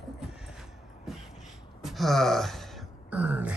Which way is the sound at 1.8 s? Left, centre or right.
Centre.